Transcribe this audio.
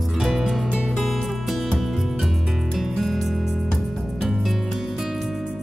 (no speech)